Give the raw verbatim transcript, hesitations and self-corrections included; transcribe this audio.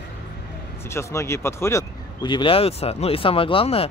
Сейчас многие подходят, удивляются. Ну и самое главное,